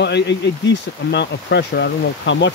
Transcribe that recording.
A decent amount of pressure. I don't know how much.